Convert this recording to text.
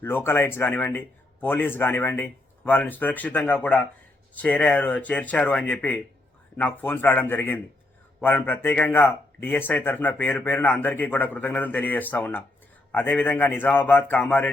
Localites కానివ్వండి, police కానివ్వండి, వాళ్ళని సురక్షితంగా కూడా చేర్చారు అని చెప్పి నాకు ఫోన్స్ రావడం జరిగింది. వాళ్ళని ప్రత్యేకంగా డిఎస్ఐ తరఫున పేరు పేరున అందరికీ కూడా కృతజ్ఞతలు తెలియజేస్తూ ఉన్నా. అదేవిధంగా నిజామాబాద్, కామారెడ్డి.